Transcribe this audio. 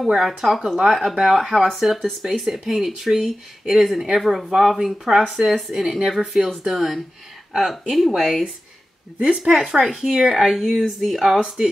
Where I talk a lot about how I set up the space at Painted Tree. It is an ever-evolving process and it never feels done. Anyways, this patch right here, I use the